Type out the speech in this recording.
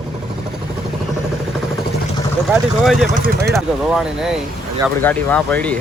તો ગાડી ધોવાઈ જાય પછી મળ્યા. તો ધોવાની નહીં, હજી આપણી ગાડી વાં પડી.